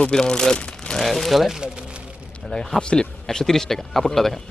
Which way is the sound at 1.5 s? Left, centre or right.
Right.